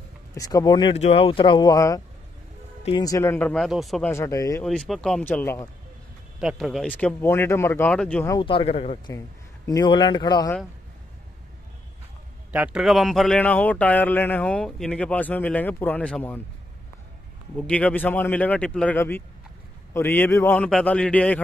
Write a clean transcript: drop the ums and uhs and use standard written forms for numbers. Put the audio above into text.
इसका बोनेट जो है उतरा हुआ है, 3 सिलेंडर में 265 है ये, और इस पर काम चल रहा है ट्रैक्टर का। इसके बोनेट मरगाड़ जो है उतार के रख रखे हैं। न्यू हॉलैंड खड़ा है। ट्रैक्टर का बम्पर लेना हो, टायर लेने हो, इनके पास में मिलेंगे पुराने सामान। बुग्गी का भी सामान मिलेगा, टिपलर का भी। और ये भी 5245 DI।